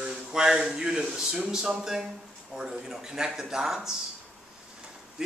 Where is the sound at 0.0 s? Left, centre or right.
Centre.